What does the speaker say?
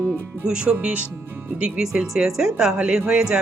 220 degree সেলসিয়াসে, তাহলে হয়ে যাবে।